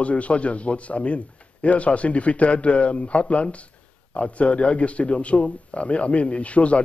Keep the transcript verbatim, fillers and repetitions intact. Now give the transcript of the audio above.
Was a resurgence, but I mean, yes, has defeated um, Heartland at uh, the Agge Stadium. So, I mean, I mean, it shows that.